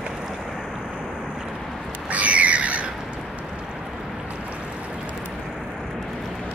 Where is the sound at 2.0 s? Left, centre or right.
Right.